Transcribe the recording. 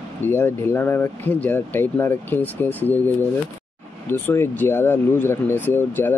ज़्यादा ढीला ना रखें, ज़्यादा टाइट ना रखें इसके सीजर के अंदर। दोस्तों ये ज़्यादा लूज रखने से और ज़्यादा